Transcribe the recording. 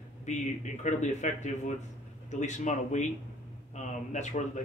be incredibly effective with the least amount of weight. That's where